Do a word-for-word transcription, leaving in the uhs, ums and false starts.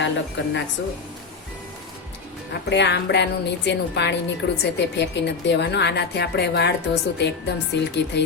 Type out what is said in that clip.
અલગ કરી નાખશું. આપણે આમળાનું નીચેનું પાણી નીકળ્યું છે તે ફેંકી નથી દેવાનું. આનાથી આપણે વાળ ધોશું તો એકદમ સિલ્કી થઈ.